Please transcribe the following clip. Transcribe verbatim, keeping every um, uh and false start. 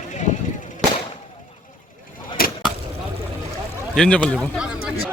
ఏం చెప్పాలి చెప్పు.